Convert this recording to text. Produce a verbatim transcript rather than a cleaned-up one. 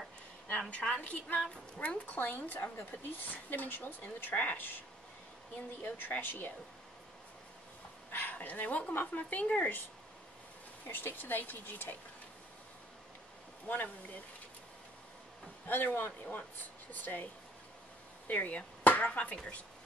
And I'm trying to keep my room clean, so I'm going to put these dimensionals in the trash. In the O-Trashio. And they won't come off my fingers. Here, stick to the A T G tape. One of them did. Other one, it wants to stay. There you go. They're off my fingers.